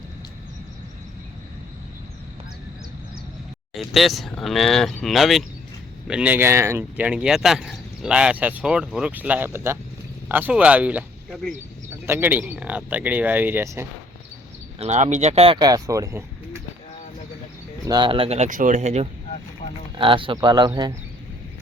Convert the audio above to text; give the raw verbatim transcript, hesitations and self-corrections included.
હિતેશ અને નવીન બંને ગયા જણ ગયા હતા, લાયા છે છોડ, વૃક્ષ લાયા બધા. આ શું આવ્યું લા? તગડી. તગડી. આ તગડી વાવી રહ્યા છે. અને આ બીજા કયા કયા છોડ છે? ના, અલગ અલગ છોડ છે. જો, આ સોપાલવ છે.